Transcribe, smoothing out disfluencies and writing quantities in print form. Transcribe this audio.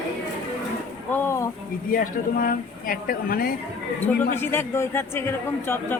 ও ইতিহাসটা তোমার একটা মানে ছোট পিসি দেখ দই খাচ্ছে কিরকম চপ চপ।